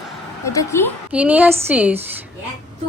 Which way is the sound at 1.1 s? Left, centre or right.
Centre.